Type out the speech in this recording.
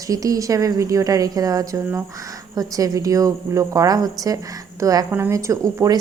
স্মৃতি হিসাবে ভিডিওটা রেখে দেওয়ার জন্য হচ্ছে ভিডিওগুলো করা হচ্ছে। তো এখন আমি হচ্ছে উপরে।